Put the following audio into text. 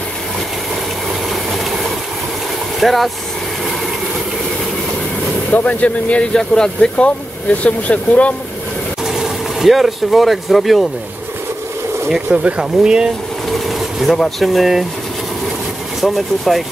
Teraz to będziemy mielić akurat bykom. Jeszcze muszę kurom. Pierwszy worek zrobiony. Niech to wyhamuje. I zobaczymy, co my tutaj